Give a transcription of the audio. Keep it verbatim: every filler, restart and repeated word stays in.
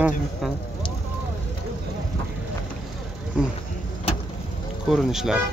Ko'rinishlar.